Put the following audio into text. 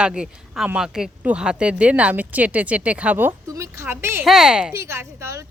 আগে আমাকে একটু হাতে দে না, আমি চেটে চেটে খাবো। তুমি খাবে? হ্যাঁ। ঠিক আছে, তাহলে।